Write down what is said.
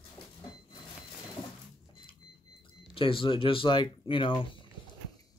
Tastes just like, you know,